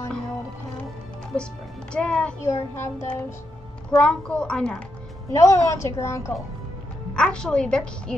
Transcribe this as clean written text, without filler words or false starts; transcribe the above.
On your old account. Whispering Death. You already have those. Gronckle, I know. No one wants a Gronckle. Actually, they're cute.